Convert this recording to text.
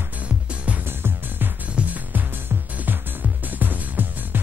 (no speech)